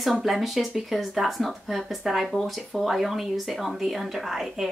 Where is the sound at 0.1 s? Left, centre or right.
Centre.